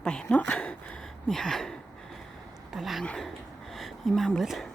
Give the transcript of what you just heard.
ไปเนาะ นี่ค่ะ ตาราง หิมะเบิด